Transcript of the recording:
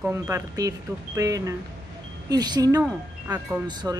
Compartir tus penas y si no, a consolar.